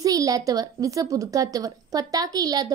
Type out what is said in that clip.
വിസയില്ലാത്തവർ, visa പുതുക്കാത്തവർ, പത്താക്കയില്ലാത്തവർ.